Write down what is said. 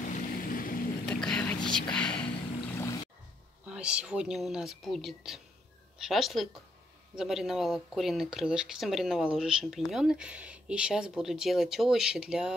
Вот такая водичка. А сегодня у нас будет шашлык. Замариновала куриные крылышки, замариновала уже шампиньоны. И сейчас буду делать овощи для